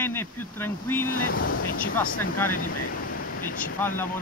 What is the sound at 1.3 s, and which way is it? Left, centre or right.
Speech, left.